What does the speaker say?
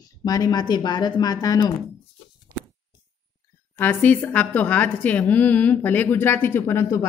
મારી માથે ભારત માતાનો આશીષ આપતો હાથ છે. હું ભલે ગુજરાતી છું, પરંતુ